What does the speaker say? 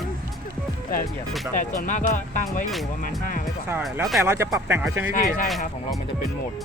แต่ส่วนมากก็ตั้งไว้อยู่ประมาณ 5 ไว้ก่อน ใช่ แล้วแต่เราจะปรับแต่งเอาใช่ไหม ใช่ พี่ ใช่ครับ ของเรามันจะเป็นโหมด